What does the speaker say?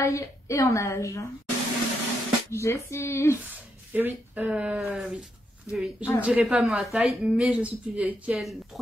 Et en âge. Jessie. Et oui, oui. Je ne dirai pas ma taille, mais je suis plus vieille qu'elle.